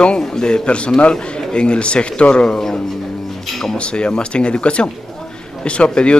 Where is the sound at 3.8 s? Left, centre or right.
Left.